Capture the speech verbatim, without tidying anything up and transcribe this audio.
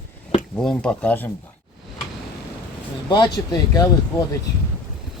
Будемо покажемо далі. Ось бачите, яка виходить.